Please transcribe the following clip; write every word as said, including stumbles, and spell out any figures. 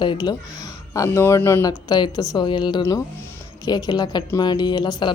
ಇದ್ಲು. ಅದು ನೋಡಿ ನೋಡಿ ನಗ್ತಾ ಇತ್ತು. ಸೊ ಎಲ್ಲರೂ ಕೇಕೆಲ್ಲ ಕಟ್ ಮಾಡಿ ಎಲ್ಲ.